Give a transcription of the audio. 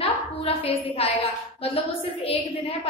पूरा फेस दिखाएगा। मतलब वो सिर्फ एक दिन है।